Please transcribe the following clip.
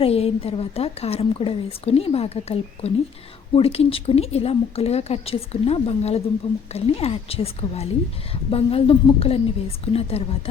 Fry అయిన తర్వాత కారం కూడా వేసుకుని బాగా కలుపుకొని ఉడికించుకుని ఇలా ముక్కలుగా కట్ చేసుకున్న బంగాళదుంప ముక్కల్ని యాడ్ చేసుకోవాలి. బంగాళదుంప ముక్కలన్నీ వేసుకున్న తర్వాత.